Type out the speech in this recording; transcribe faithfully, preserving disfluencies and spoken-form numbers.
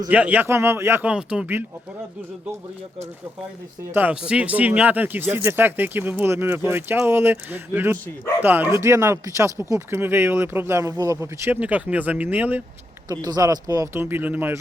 Я, як, вам, як вам автомобіль? Апарат дуже добрий, я кажу, охайний, все як Так, всі, всі вм'ятинки, всі Як- дефекти, які би були, ми би повитягували. Як для Люд... душі. Так, людина під час покупки, ми виявили проблему, була по підшипниках, ми замінили. Тобто зараз по автомобілю немає.